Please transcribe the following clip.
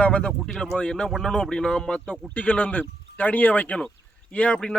வந்த குட்டிகளை முதல்ல என்ன பண்ணணும் அப்படின்னா மற்ற குட்டிகள் வந்து தனியாக வைக்கணும். ஏன் அப்படின்னா